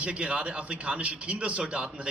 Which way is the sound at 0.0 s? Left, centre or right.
Right.